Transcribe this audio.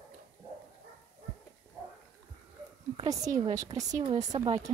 Красивые ж, красивые собаки.